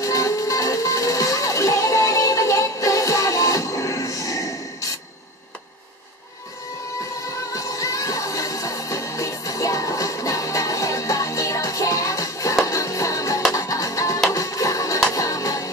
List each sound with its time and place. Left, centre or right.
0.0 s music: left
7.5 s music: left